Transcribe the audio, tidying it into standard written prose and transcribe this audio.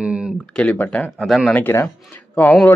கேள்விப்பட்டேன், அதான் நினைக்கிறேன். ஸோ அவங்களோட.